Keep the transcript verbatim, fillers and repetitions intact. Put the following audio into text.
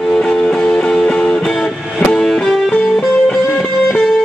(no speech)